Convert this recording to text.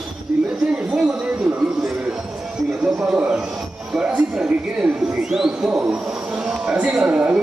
Y meten el fuego dentro de una topadora, para así para que queden claro todo. Así.